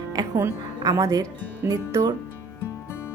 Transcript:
এখন আমাদের নৃত্যর।